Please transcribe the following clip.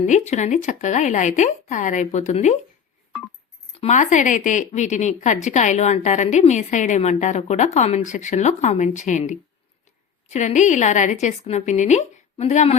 చూడండి, చక్కగా ఇలా అయితే తయారైపోతుంది. మా సైడ్ అయితే వీటిని కజ్జికాయలు అంటారండి. మీ సైడ్ ఏమంటారో కూడా కామెంట్ సెక్షన్లో కామెంట్ చేయండి. చూడండి, ఇలా రెడీ చేసుకున్న పిండిని ముందుగా మనం